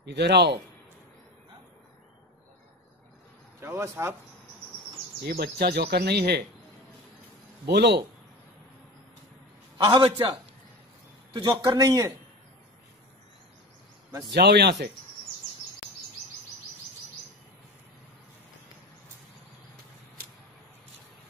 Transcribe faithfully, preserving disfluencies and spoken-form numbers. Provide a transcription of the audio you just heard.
इधर आओ। क्या हुआ साहब? ये बच्चा जोकर नहीं है, बोलो। हाँ हाँ बच्चा, तू जोकर नहीं है। बस जाओ यहां से।